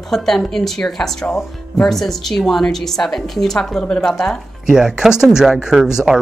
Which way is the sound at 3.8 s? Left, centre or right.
Centre.